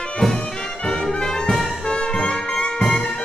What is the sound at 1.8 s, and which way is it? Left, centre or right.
Music, left.